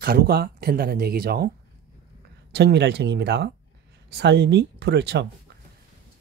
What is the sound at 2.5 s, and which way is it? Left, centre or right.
Speech, right.